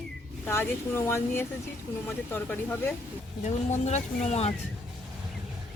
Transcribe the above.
তা আজকে চুনো মাছ নিয়ে এসেছি, চুনো মাছের তরকারি হবে। দেখুন বন্ধুরা, চুনো মাছ।